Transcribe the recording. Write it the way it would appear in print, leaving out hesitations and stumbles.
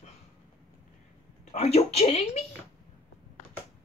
Are you kidding me?